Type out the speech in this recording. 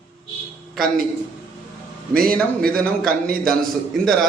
கன்னி, மீனம், மிதுனம், கன்னி, தனுசு இந்த